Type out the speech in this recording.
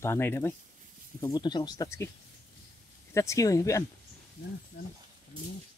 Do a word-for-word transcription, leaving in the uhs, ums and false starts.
Tanay na bay. Ikabuton sa Tatsuki. Si Tatsuki oy, habian. Na, na.